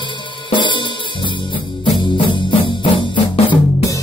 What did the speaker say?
(no speech)